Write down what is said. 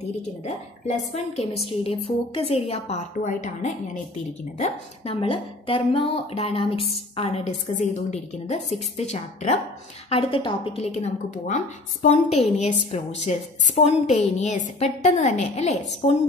എത്തിയിരിക്കുന്നത് plus 1 കെമിസ്ട്രിയുടെ focus area പാർട്ടുമായിട്ടാണ് ഞാൻ എത്തിയിരിക്കുന്നത്. നമ്മൾ തെർമോഡൈനാമിക്സ് ആണ് ഡിസ്കസ് ചെയ്തുകൊണ്ടിരിക്കുന്നത്, 6th chapter. അടുത്ത ടോപ്പിക്കിലേക്ക് നമുക്ക് പോവാം. Spontaneous process. Spontaneous പെട്ടെന്ന് തന്നെ അല്ലേ?